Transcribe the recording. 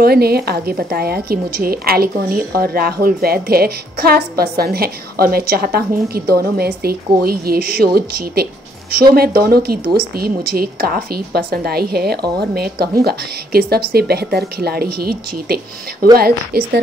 रॉय ने आगे बताया कि मुझे एली गोनी और राहुल वैद्य खास पसंद हैं और मैं चाहता हूं कि दोनों में से कोई ये शो जीते। शो में दोनों की दोस्ती मुझे काफ़ी पसंद आई है और मैं कहूँगा कि सबसे बेहतर खिलाड़ी ही जीते। वेल, इस तरह।